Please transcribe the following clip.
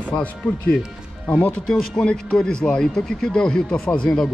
Fácil, por quê? A moto tem os conectores lá. Então o que que o Del Rio está fazendo agora?